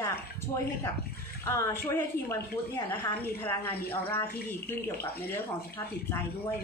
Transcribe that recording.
ช่วยให้ทีมวันพุธเนี่ยนะคะมีพลังงานมีออร่าที่ดีขึ้นเกี่ยวกับในเรื่องของสภาพจิตใจด้วย